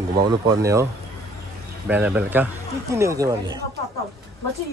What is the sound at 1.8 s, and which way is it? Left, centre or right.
Speech, centre.